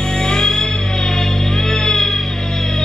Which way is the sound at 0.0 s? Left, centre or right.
Centre.